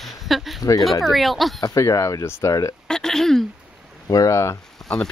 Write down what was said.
Blooper reel. I figured I would just start it. We're on the